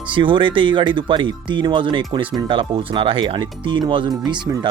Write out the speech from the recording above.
सिहोर येथे ही गाडी दुपारी 3 वाजून 19 मिनिटाला पोहोचणार आहे आणि 3 वाजून 20 मिनिटाला.